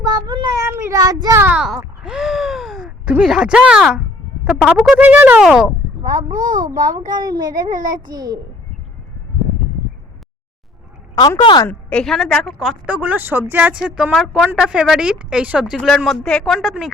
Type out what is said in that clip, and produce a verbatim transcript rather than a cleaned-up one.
বাবু নয়, আমি রাজা। তুমি রাজা? তা বাবু কোথায় গেল? বাবু, বাবুকে আমি মেরে ফেলেছি। অঙ্কন, এখানে দেখো কতগুলো সবজি আছে, তোমার কোনটা ফেভারিট? এই সবজিগুলোর মধ্যে কোনটা তুমি?